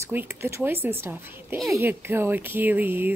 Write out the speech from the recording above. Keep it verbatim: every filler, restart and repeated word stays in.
Squeak the toys and stuff. There you go, Achilles.